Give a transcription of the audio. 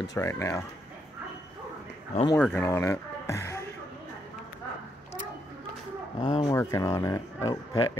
Right now. I'm working on it. I'm working on it. Oh, pet.